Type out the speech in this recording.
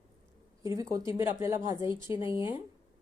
हिरवी कोथिंबीर आपल्याला भाजायची नाही आहे.